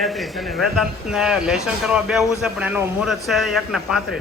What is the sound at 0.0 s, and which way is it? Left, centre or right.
Speech, centre.